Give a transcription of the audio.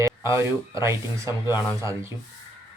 ആ ഒരു റൈറ്റിങ്സ് നമുക്ക് കാണാൻ സാധിക്കും.